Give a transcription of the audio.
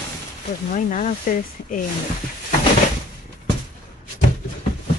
Pues no hay nada, ustedes.